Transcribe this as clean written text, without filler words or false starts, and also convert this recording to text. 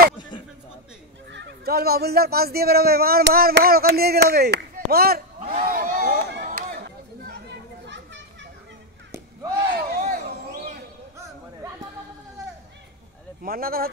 চল বাবুলদার পাশ দিয়ে বেরোবে, মার মার মার, ওখান দিয়ে বেরোবে, মার। মান্নাদার হাতে।